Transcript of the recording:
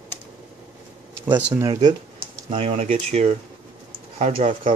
That's in there good. Now you want to get your hard drive cover.